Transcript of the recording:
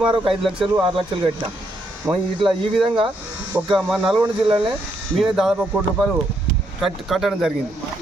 సుమారు ఒక 5 లక్షలు 6 లక్షలు కట్టినా. ఇట్లా ఈ విధంగా ఒక మా నల్గొండ జిల్లాలోనే మేమే దాదాపు 1 కోటి రూపాయలు కట్టడం జరిగింది.